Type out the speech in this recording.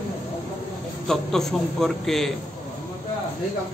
তত্ত্ব সম্পর্কে।